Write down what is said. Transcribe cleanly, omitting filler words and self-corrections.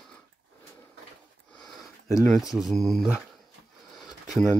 50 metre uzunluğunda tünel.